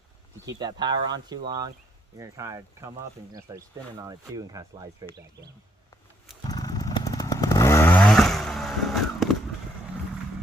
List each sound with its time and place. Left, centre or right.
0.5 s speech: centre
6.4 s chainsaw: centre